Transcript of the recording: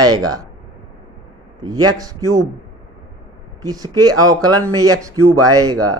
आएगा? तो x cube किसके अवकलन में यक्स क्यूब आएगा?